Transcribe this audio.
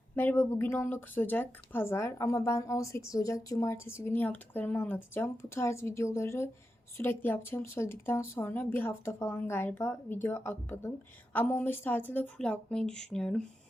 Merhaba, bugün 19 Ocak Pazar ama ben 18 Ocak Cumartesi günü yaptıklarımı anlatacağım. Bu tarz videoları sürekli yapacağım söyledikten sonra bir hafta falan galiba video atmadım. Ama 15 tatilde full atmayı düşünüyorum.